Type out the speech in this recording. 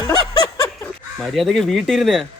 മര്യാദക്ക് വീട്ടിലിരുന്നേ.